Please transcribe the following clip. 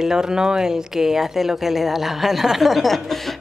El horno, el que hace lo que le da la gana.